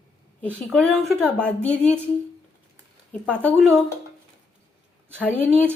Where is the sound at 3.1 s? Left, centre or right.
Centre.